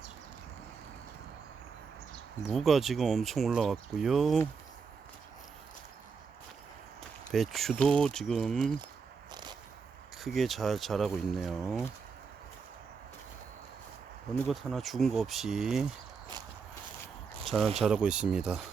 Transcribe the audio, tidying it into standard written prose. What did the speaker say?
무가 지금 엄청 올라왔고요. 배추도 지금 크게 잘 자라고 있네요. 어느 것 하나 죽은 거 없이 잘 자라고 있습니다.